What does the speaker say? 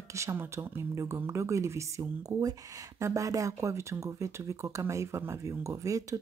Kisha moto ni mdogo mdogo ili visiungue. Na baada ya kuwa vitunguu vyetu viko kama hivyo ama viungo vyetu.